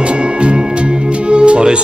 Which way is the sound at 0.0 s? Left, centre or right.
Right.